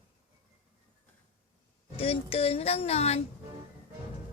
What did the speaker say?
ตื่นตื่นไม่ต้องนอน